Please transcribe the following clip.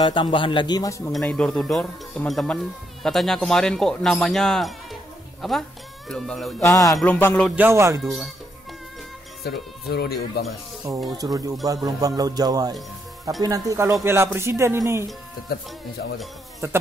Tambahan lagi Mas mengenai door to door, teman-teman. Katanya kemarin kok namanya apa? Gelombang Laut Jawa. Ah, Gelombang Laut Jawa gitu, Mas. Suruh diubah, Mas. Oh, suruh diubah Gelombang Laut Jawa ya. Tapi nanti kalau Piala Presiden ini tetap, insya Allah tetap. Tetap.